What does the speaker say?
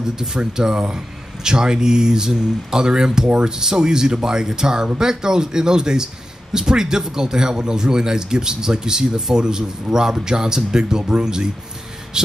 The different Chinese and other imports. It's so easy to buy a guitar. But back in those days, it was pretty difficult to have one of those really nice Gibsons like you see in the photos of Robert Johnson, Big Bill Broonzy.